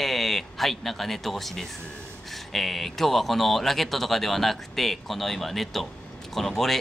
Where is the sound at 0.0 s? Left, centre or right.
Centre.